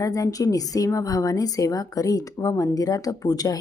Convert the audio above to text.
महाराजांची निस्सीम भावाने सेवा करीत व मंदिरात पूजा.